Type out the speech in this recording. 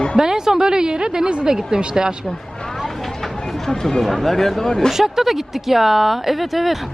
Ben en son böyle yere Denizli'de gittim işte aşkım. Uşak'ta da var. Her yerde var ya. Uşak'ta da gittik ya. Evet.